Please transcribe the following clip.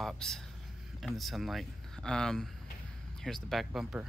Pops in the sunlight. Here's the back bumper.